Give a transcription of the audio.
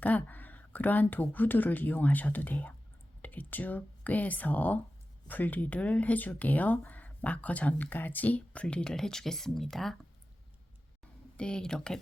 그러한 도구들을 이용하셔도 돼요. 이렇게 쭉 꿰서 분리를 해줄게요. 마커 전까지 분리를 해주겠습니다. 네, 이렇게.